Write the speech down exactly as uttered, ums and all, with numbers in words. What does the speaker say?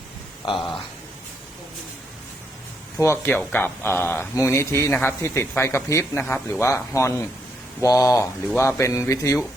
เอ่อ พวกเกี่ยวกับเอ่อมูลนิธินะครับที่ติดไฟกระพริบนะครับ หรือว่าฮอนวอหรือว่าเป็นวิทยุ